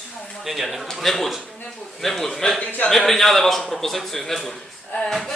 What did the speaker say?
Ні, не буде. Не буде. Не буде. Не буде. Ми прийняли вашу пропозицію, не буде. Ви